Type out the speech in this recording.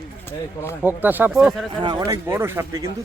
পোক্তা সাপও? হ্যাঁ, অনেক বড় সাপটি কিন্তু।